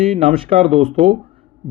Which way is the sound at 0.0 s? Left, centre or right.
Right.